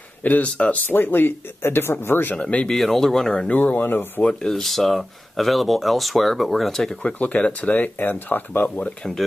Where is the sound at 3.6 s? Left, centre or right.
Left.